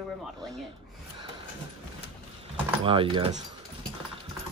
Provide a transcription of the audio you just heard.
Remodeling it. Wow, you guys.